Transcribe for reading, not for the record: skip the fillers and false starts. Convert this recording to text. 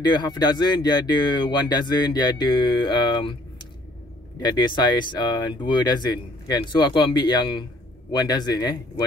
Ada half dozen, dia ada one dozen, dia ada size 2 dozen kan. So aku ambil yang one dozen eh.